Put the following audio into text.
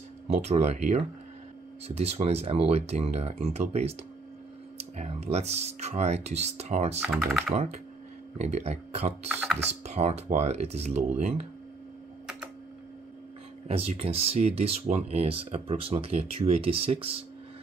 Motorola here. So this one is emulating the Intel based. And let's try to start some benchmark. Maybe I cut this part while it is loading. As you can see, this one is approximately a 286.